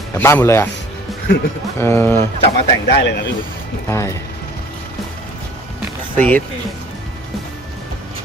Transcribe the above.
กลับบ้านหมดเลยอ่ะ เออ จับมาแต่งได้เลยนะพี่ ใช่ซีด